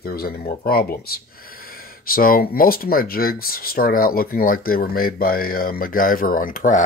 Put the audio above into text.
There was any more problems. So most of my jigs start out looking like they were made by MacGyver on crack.